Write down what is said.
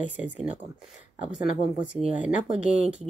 Risyèz ki nan kò m. Apre sa, n ap wè m kontinye. N ap wè genyen ki.